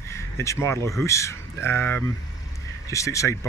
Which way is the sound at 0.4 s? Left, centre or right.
Centre.